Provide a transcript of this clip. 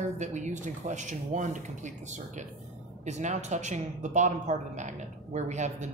That we used in question 1 to complete the circuit is now touching the bottom part of the magnet where we have the